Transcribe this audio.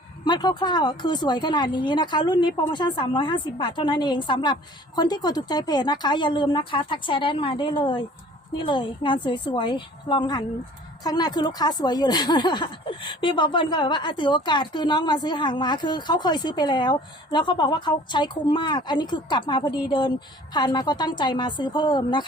มัดคร่าวๆอ่ะคือสวยขนาดนี้นะคะ รุ่นนี้โปรโมชั่น 350 บาทเท่านั้นเองสำหรับคนที่กดถูกใจเพจนะคะ อย่าลืมนะคะ ทักแชทได้มาได้เลย นี่เลย งานสวยๆ ลองหันข้างหน้าคือลูกค้าสวยอยู่แล้วนะคะพี่บ๊อบเบิลก็แบบว่าอ่ะถือโอกาสคือน้องมาซื้อหางม้าคือเขาเคยซื้อไปแล้ว แล้วเขาบอกว่าเขาใช้คุ้มมาก อันนี้คือกลับมาพอดีเดิน ผ่านมาก็ตั้งใจมาซื้อเพิ่มนะคะ